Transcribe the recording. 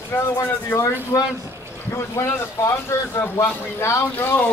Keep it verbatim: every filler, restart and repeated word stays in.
Another one of the orange ones. He was one of the founders of what we now know.